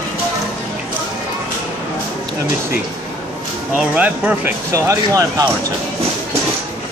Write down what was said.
Let me see. All right, perfect. So how do you want it powered, sir?